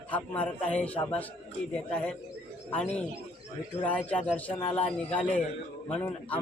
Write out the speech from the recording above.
थाप मारत आहे, शाबासकी देत आहेत आणि विठुरायाच्या दर्शनाला निघाले म्हणून.